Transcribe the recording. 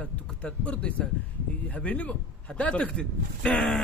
Tukataad ordaysaa habeennimo haddaad tagtid.